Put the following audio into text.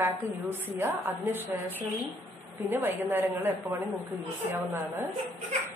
Pack use ചെയ്യുക. അതിനുശേഷം പിന്നെ വൈകുന്നേരങ്ങളിൽ എപ്പോൾ വേണമെങ്കിൽ നിങ്ങൾക്ക് യൂസ് ചെയ്യാവുന്നതാണ്.